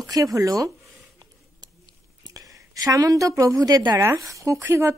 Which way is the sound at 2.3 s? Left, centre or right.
Right.